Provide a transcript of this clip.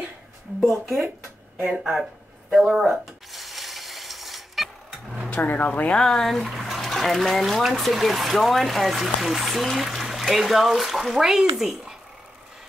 Bucket, and I fill her up. Turn it all the way on. And then once it gets going, as you can see, it goes crazy.